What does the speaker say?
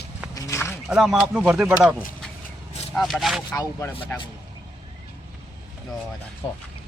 અલા, માપનું ભરતી બટાકું. આ બટાકું ખાવું પડે, બટાકું. જો તાર ખો.